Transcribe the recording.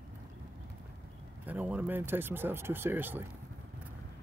They don't want a man who takes themselves too seriously.